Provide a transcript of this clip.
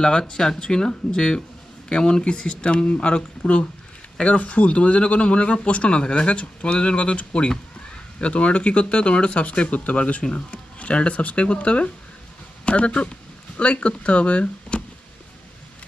লাগাচ্ছি, আর কিছুই না। যে কেমন কি সিস্টেম, আরও পুরো একেবারে ফুল, তোমাদের জন্য কোনো মনের কোনো প্রশ্ন না থাকে। দেখাচ্ছ তোমাদের জন্য কত কিছু করি। এবার তোমরা একটু কী করতে হবে, তোমরা একটু সাবস্ক্রাইব করতে হবে, আর কিছুই না। চ্যানেলটা সাবস্ক্রাইব করতে হবে আর একটু লাইক করতে হবে।